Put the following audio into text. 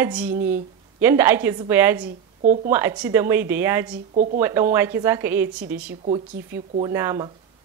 Yaji ne yanda ake zuba yaji, ko kuma a ci da mai da yaji, ko kuma ɗan wake za ka iya ci da shi, ko kifi ko nama.